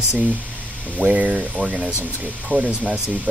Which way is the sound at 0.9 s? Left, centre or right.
Right.